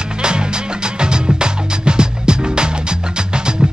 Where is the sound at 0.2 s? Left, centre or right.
Right.